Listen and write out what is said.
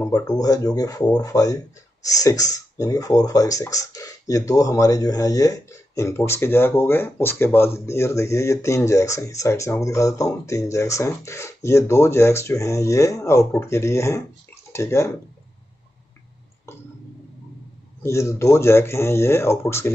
Number 2 है जो कि 4 5 6, यानी कि 4 5 6, ये दो हमारे जो हैं ये इनपुट्स के जैक हो गए। उसके बाद इधर देखिए ये 3 जैक्स हैं, साइड से मैं आपको दिखा देता हूँ, 3 जैक्स हैं। ये 2 जैक्स जो हैं ये आउटपुट के लिए हैं, ठीक है। ये 2 जैक हैं ये आउटपुट्स के।